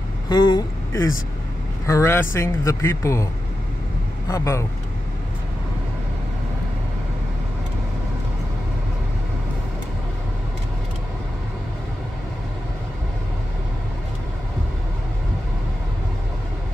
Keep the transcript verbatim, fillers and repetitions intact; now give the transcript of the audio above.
Who is harassing the people? Hubbo.